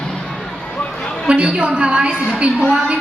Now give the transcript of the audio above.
วันนี้โยนภาระให้ศิลปินเพราะว่าไม่